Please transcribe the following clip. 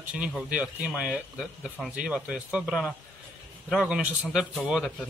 Znači, njihov dio tima je defanziva, to jest odbrana. Drago mi je što sam debitovao ovdje pred